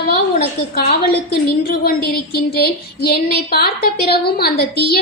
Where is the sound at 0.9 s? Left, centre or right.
Left.